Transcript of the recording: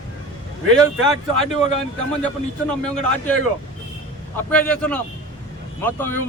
వేరే facts RDO కానీ తెమ్మని చెప్పని ఇస్తున్నాం. మేము కూడా ఆర్టీఐలో అప్లై చేస్తున్నాం. మొత్తం.